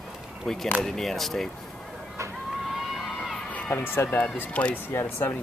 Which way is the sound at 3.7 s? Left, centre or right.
Left.